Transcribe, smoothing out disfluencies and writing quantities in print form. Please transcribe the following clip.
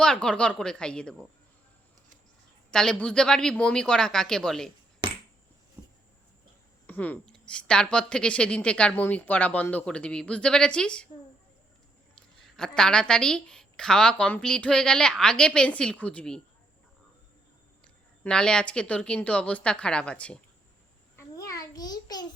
আর ঘর ঘর করে খাইয়ে দেবো। তাহলে বুঝতে পারবি বমি করা কাকে বলে। তারপর থেকে সেদিন থেকে আর বমি করা বন্ধ করে দিবি, বুঝতে পেরেছিস? আর তাড়াতাড়ি খাওয়া কমপ্লিট হয়ে গেলে আগে পেন্সিল খুঁজবি, নালে আজকে তোর কিন্তু অবস্থা খারাপ আছে। আমি আগেই।